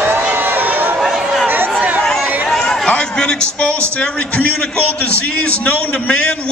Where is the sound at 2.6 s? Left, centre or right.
Centre.